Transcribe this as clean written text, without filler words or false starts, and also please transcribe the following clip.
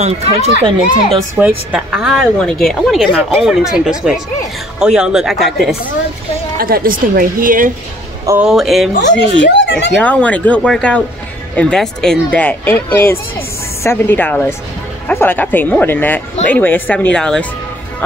Country for Nintendo Switch that I want to get. I want to get my own Nintendo Switch. Oh, y'all, look, I got this. I got this thing right here. OMG. If y'all want a good workout, invest in that. It is $70. I feel like I paid more than that. But anyway, it's $70.